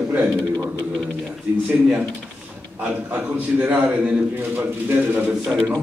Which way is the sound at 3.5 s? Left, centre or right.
Right.